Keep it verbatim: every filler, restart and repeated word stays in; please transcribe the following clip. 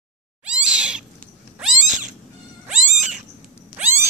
(no speech)